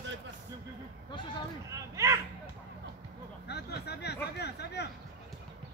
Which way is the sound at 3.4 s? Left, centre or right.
Left.